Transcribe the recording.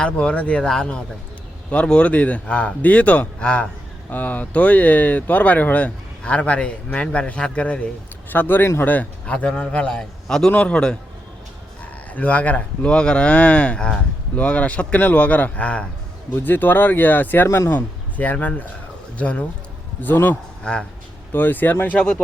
আঁর বউরে দিয়ে দে, আঁরে ন দে। তোঁয়ার বউরে দিয়ে দে? হ্যাঁ। দিয়ে তো? হ্যাঁ। তই তোঁয়ার বাড়ি হড়ে? আঁর বাড়ি, মেইন বাড়ি সাতঘরে রে। সাতঘর ইন হড়ে? আদনর ফেলায়। আদনর হড়ে? লোহাগাড়া। লোহাগাড়া, হ্যাঁ। হ্যাঁ। লোহাগাড়া, সাতকানিয়া লোহাগাড়া। হ্যাঁ। বুঝছি, তোঁয়ারার গিয়া চেয়ারম্যান হন? চেয়ারম্যান জনু। জনু? হ্যাঁ। তো চেয়ারম্যান সাব।